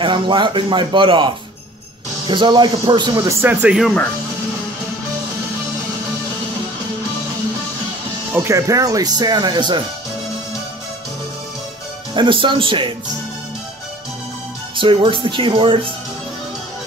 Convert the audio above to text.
And I'm laughing my butt off because I like a person with a sense of humor. Okay, apparently Santa is a... And the sunshades. So he works the keyboards.